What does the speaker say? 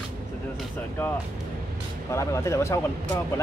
เสริญก็ ขอลาไปก่อนถ้าเกิดว่าชอบกันก็กดไล